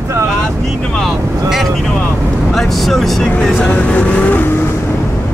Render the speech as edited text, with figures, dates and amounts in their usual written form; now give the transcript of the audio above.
Ja, dat is niet normaal. Dat is echt niet normaal. Hij is zo sick deze auto.